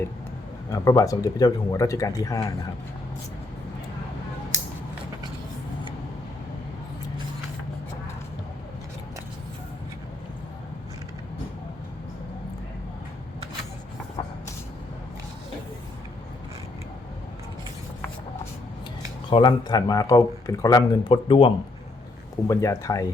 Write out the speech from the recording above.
พระบาทสมเด็จพระเจ้าอยู่หัวรัชกาลที่ 5 นะครับ คอลัมน์ถัดมาก็เป็นคอลัมน์เงินพดด้วง ภูมิปัญญาไทย